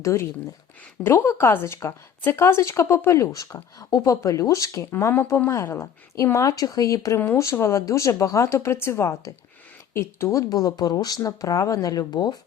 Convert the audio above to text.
До рівних. Друга казочка – це казочка Попелюшка. У Попелюшки мама померла, і мачуха її примушувала дуже багато працювати. І тут було порушено право на любов.